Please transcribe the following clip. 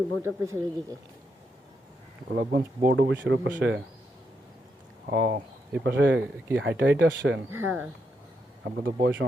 Board অফিসের ওইদিকে। Golapganj board অফিসের পাশে। ও, এই পাশে কি হাইটে হাইটে আসছেন? হ্যাঁ। আপনার তো বয়স।